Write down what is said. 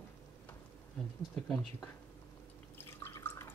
Один стаканчик.